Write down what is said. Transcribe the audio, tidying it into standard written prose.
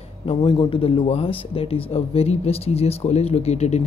Now moving on to the LUVAS, that is a very prestigious college located in